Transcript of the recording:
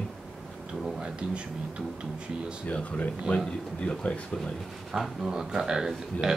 Don't know, I think should be 2 to 3 years. Yeah, correct. Yeah. Why you are quite expert, are you? Huh? No, Yeah.